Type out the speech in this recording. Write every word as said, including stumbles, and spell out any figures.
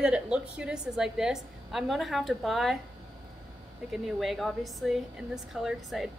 That it looked cutest is like this. I'm gonna have to buy like a new wig, obviously, in this color because I